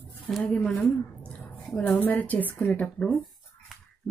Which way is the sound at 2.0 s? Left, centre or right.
Centre.